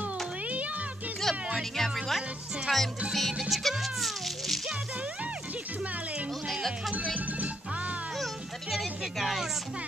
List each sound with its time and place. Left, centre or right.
1.3 s music: centre
2.7 s speech: centre
3.1 s music: centre
7.2 s music: right
8.6 s music: centre